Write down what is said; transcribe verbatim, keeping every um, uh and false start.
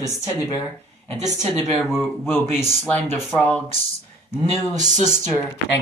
This teddy bear, and this teddy bear will, will be Slime the Frog's new sister and.